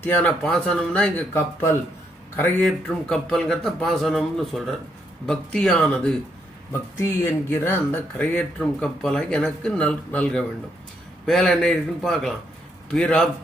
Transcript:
பக்தியான பாசனம்னா இங்கே கப்பல், கரையேற்றும் கப்பல்ங்கிறத பாசனம்னு சொல்கிறார். பக்தியானது, பக்தி என்கிற அந்த கரையேற்றும் கப்பலை எனக்கு நல்க வேண்டும். மேலே என்ன இருக்குன்னு பார்க்கலாம்.